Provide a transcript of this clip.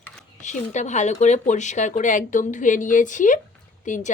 শিমটা ভালো করে পরিষ্কার করে একদম ধুয়ে নিয়েছি। 3-4।